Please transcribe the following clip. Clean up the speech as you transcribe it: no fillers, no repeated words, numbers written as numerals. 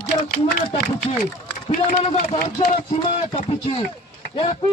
ସୀମା ଟପୁଛି, ପିଲାମାନଙ୍କ ଧୈର୍ଯ୍ୟର ସୀମା ଟପୁଛି। ଏହାକୁ।